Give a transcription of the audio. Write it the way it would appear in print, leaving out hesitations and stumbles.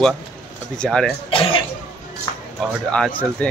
हुआ, अभी जा रहे हैं और आज चलते हैं।